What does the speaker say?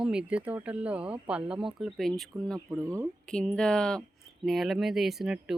మిద్దె తోటల్లో పళ్ళ మొక్కలు పెంచుకున్నప్పుడు కింద నేల మీద వేసినట్టు.